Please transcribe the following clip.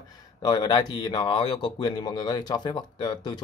Rồi ở đây thì nó yêu cầu quyền thì mọi người có thể cho phép hoặc từ chối.